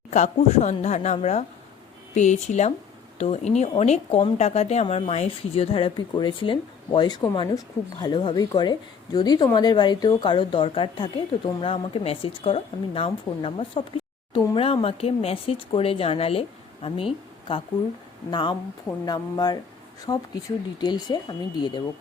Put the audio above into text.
কাকুর সন্ধান আমরা পেয়েছিলাম। তো ইনি অনেক কম টাকাতে আমার মায়ের ফিজিওথেরাপি করেছিলেন। বয়স্ক মানুষ, খুব ভালোভাবেই করে। যদি তোমাদের বাড়িতেও কারোর দরকার থাকে তো তোমরা আমাকে মেসেজ করো, আমি নাম, ফোন নাম্বার সব কিছু তোমরা আমাকে মেসেজ করে জানালে আমি কাকুর নাম, ফোন নাম্বার সব কিছু ডিটেলসে আমি দিয়ে দেবো।